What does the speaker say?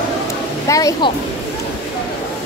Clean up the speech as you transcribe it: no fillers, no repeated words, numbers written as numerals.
Very hot.